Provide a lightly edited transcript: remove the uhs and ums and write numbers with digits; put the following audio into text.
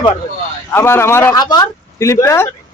আবার আমার আবার ক্লিপটা।